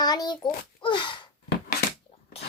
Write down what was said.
아니고 이렇게.